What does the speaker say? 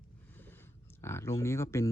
โรงนี้ก็เป็น